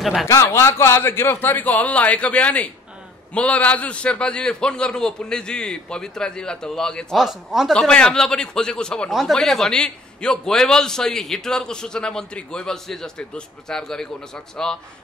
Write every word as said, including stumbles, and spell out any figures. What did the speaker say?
कहाँ उहाँको आज गिरफ्तारीको हल्ला एक बिहानै मलाई राजु शेर्पाजीले फोन गर्नुभयो, पुण्यजी पवित्राजीलाई त लगेछ, तपाईँ हामीलाई पनि खोजेको छ भन्नु। मैले भने यो गोएबल्स, अहिले हिटलरको सूचना मन्त्री गोएबल्सले जस्तै दुष्प्रचार गरेको हुनसक्छ।